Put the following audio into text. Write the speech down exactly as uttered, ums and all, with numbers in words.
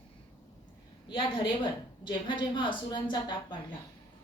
या धरेवर जेव्हा जेव्हा असुरांचा ताप वाढला.